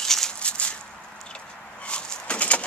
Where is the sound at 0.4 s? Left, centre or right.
Left.